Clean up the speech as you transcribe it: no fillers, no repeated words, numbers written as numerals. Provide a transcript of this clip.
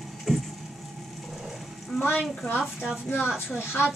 Minecraft, I've not actually had